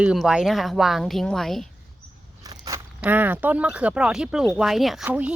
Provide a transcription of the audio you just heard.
ลืมไว้นะคะ วางทิ้งไว้ ต้นมะเขือเปราะที่ปลูกไว้เนี่ยเขา